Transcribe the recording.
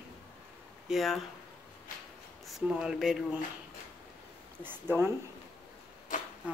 Yeah, small bedroom. It's done.